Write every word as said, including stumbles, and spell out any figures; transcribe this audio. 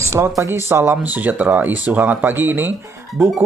Selamat pagi, salam sejahtera. Isu hangat pagi ini, buku.